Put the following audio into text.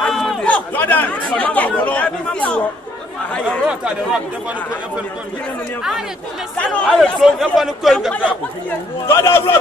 Jordan.